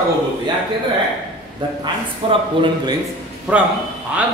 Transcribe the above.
ಆಗೋಗುತ್ತೆ. ಯಾಕೆಂದ್ರೆ the transfer of pollen grains from.